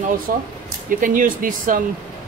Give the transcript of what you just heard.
Also, you can use this.